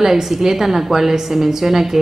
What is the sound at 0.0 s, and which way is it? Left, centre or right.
A woman's voice, centre.